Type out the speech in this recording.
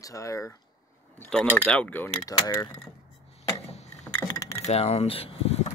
Tire. Don't know if that would go in your tire. Found.